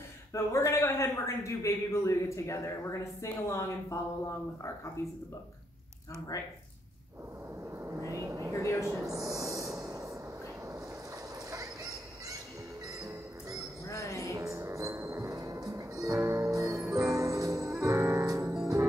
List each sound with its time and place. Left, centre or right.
0.3 s a man's voice: left
6.3 s speech: left
8.0 s vehicle: right
8.8 s snort: right
11.5 s a sound: right
13.8 s music: left
14.5 s music: right